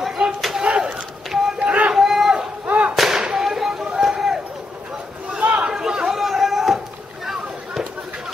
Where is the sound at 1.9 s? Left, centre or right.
Centre.